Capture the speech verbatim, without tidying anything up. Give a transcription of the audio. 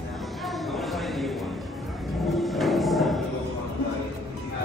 I wanna buy a new one.